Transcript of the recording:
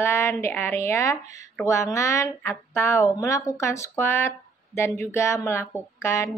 Di area ruangan atau melakukan squat dan juga melakukan